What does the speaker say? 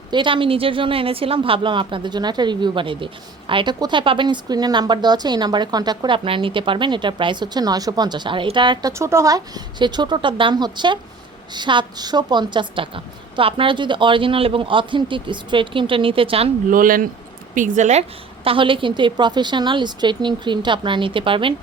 তো এটা আমি নিজের জন্য এনেছিলাম, ভাবলাম আপনাদের জন্য একটা রিভিউ বানিয়ে দিই। আর এটা কোথায় পাবেন, স্ক্রিনে নাম্বার দেওয়া আছে, এই নাম্বারে কন্ট্যাক্ট করে আপনারা নিতে পারবেন। এটার প্রাইস হচ্ছে 950। আর এটা একটা ছোটো হয়, সেই ছোটোটার দাম হচ্ছে 750 টাকা। তো আপনারা যদি অরিজিনাল এবং অথেন্টিক স্ট্রেট ক্রিমটা নিতে চান লোল্যান্ড পিক্সেলের, তাহলে কিন্তু এই প্রফেশনাল স্ট্রেটনিং ক্রিমটা আপনারা নিতে পারবেন।